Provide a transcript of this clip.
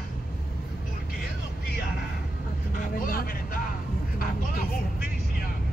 Porque Él los guiará a toda verdad, a toda justicia.